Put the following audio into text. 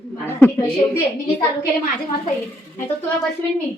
मला तिथं शेव दे. मी चालू केले माझे मला पाहिजे, नाही तर तुला बसवीन मी.